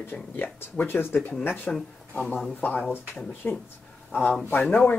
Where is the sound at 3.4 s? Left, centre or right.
Left.